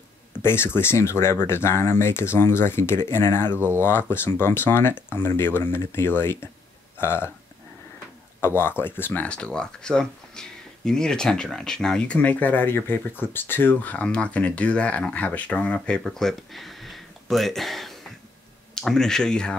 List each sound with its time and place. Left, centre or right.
0.4 s speech: left
3.5 s speech: right
3.8 s speech: left
8.4 s speech: left
9.3 s speech: centre
12.2 s speech: left
14.0 s speech: centre
16.0 s speech: centre